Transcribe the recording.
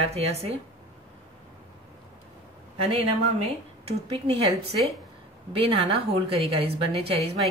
થઈ જશે. અને એનામાં મેં ટૂથપીકની હેલ્પ સે બે નાના હોલ કરી કાઢીશ બંને ચેરીઝમાં.